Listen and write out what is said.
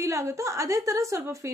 ಆಗುತ್ತೋ ಅದೇ ತರ ಸ್ವಲ್ಪ ಫೀಲ್.